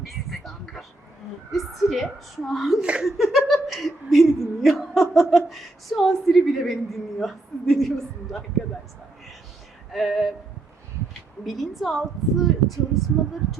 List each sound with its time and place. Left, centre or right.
0.1 s a sound: centre
1.5 s a woman's voice: centre
2.8 s speech: centre
3.2 s a woman's voice: centre
9.9 s a woman's voice: centre
11.4 s a woman's voice: centre